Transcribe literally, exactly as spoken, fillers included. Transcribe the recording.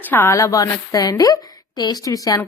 చాలా బాగా నచ్చుతాయండి. టేస్ట్ విషయానికి.